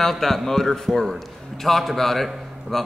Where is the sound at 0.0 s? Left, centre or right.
Centre.